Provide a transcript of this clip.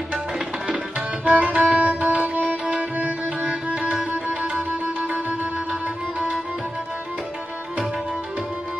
(no speech)